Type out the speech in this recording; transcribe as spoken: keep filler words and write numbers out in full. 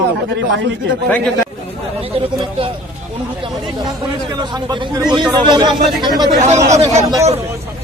এরকম একটা অনুভূতি আমাদের। পুলিশ কেন সাংবাদিকদের উপরে হামলা করবে?